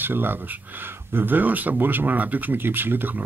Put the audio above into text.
Ελλάδος. Βεβαίως θα μπορούσαμε να αναπτύξουμε και υψηλή τεχνολογία.